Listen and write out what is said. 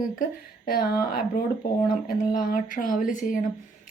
നിങ്ങൾക്ക് അബ്രോഡ് പോകണം എന്നുള്ള ആ ട്രാവൽ ചെയ്യണം.